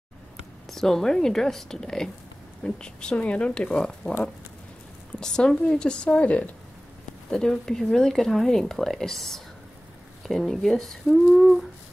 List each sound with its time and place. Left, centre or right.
0.7 s speech: centre
5.2 s speech: centre
7.2 s speech: centre